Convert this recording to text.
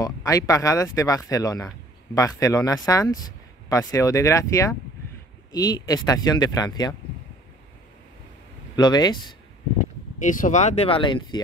Hay paradas de Barcelona, Barcelona Sants, Paseo de Gracia y Estación de Francia. ¿Lo ves? Eso va de Valencia.